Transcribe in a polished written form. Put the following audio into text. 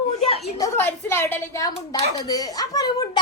ഇന്നത് മനസ്സിലായിട്ടല്ലേ ഞാൻ മുണ്ടാത്തത്. അപ്പൊ.